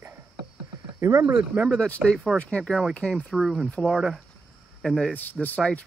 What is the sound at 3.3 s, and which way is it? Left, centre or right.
Speech, centre.